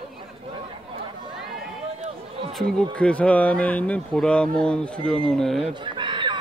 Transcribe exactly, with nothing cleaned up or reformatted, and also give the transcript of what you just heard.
충북 괴산에 있는 보람원 수련원에.